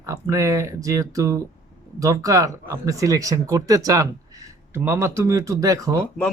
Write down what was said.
আপনি যেহেতু দরকার, আপনি সিলেকশন করতে চান, তো মামা তুমি একটু দেখো।